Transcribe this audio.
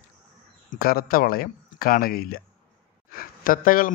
കറുത്ത വളയം കാണുകയില്ല. തത്തകൾ.